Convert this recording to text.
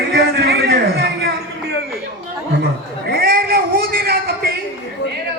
ஆமா. நேர்ல ஊதிரா தம்பி.